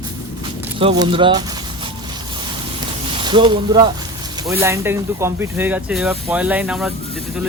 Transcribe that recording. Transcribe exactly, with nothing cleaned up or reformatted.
So বন্ধুরা so বন্ধুরা ওই লাইনটা কিন্তু কমপ্লিট হয়ে গেছে। এবার পরের লাইন আমরা যেতে চলে।